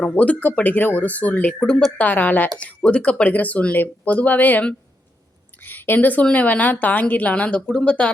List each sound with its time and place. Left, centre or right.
0.0 s a woman's voice: centre